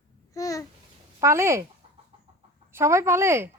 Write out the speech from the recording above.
হ্যাঁ। পালে? সবাই পালে?